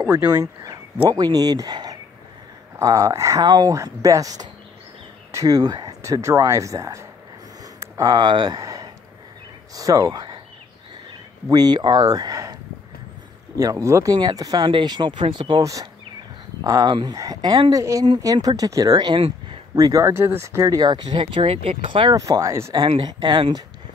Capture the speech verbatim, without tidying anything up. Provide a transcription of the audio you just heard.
We're doing, what we need, uh, how best to, to drive that. Uh, so we are, you know, looking at the foundational principles, um, and in, in particular, in regard to the security architecture, it, it clarifies and, and